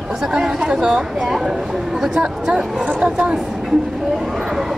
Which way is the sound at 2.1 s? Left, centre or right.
Centre.